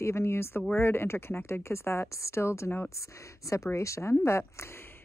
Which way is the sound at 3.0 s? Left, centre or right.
Left.